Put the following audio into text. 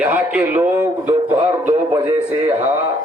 यहाँ के लोग दोपहर 2 बजे से यहाँ।